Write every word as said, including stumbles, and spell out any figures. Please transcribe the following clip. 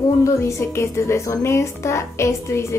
Segundo dice que esta es deshonesta, este dice